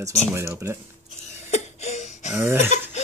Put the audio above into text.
That's one way to open it. All right.